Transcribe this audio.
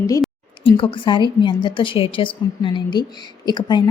ఇంకొకసారి మీ అందరితో షేర్ చేసుకుంటున్నానండి. ఇకపైన.